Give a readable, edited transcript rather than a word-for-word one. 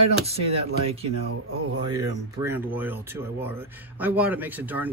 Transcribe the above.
I don't say that like, you know, oh, I am brand loyal to Iwata. Iwata makes a darn